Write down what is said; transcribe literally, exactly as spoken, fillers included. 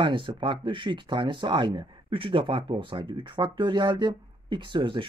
Tanesi farklı, şu iki tanesi aynı. Üçü de farklı olsaydı üç faktöriyeldi. İkisi özdeş.